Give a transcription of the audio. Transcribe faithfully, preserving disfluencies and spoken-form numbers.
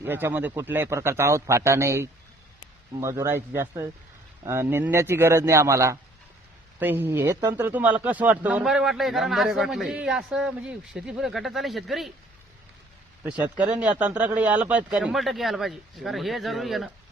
याच्यामध्ये कुठल्याही प्रकारचा आहोत फाटा नाही, मजुराची जास्त अं, निंदण्याची गरज नाही आम्हाला. तर हे तंत्र तुम्हाला कसं वाटतं बरं? नंबर वाटलंय, कारण नंबर एक वाटलंय. असं म्हणजे असं म्हणजे शेती पुढे गटात आले शेतकरी. तर शेतकऱ्यांनी या तंत्राकडे यायला पाहिजे का नाही? शंभर टक्के यायला पाहिजे, कारण हे जरुरी आहे ना.